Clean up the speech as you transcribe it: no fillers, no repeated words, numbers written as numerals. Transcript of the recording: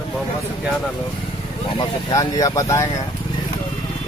मोहम्मद सुफियान आलम। मोहम्मद सुफियान जी, आप बताएंगे।